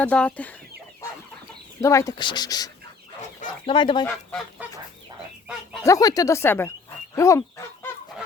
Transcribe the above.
Дати. Давайте, кш-кш-кш. Давай, давай. Заходьте до себе. Бігом.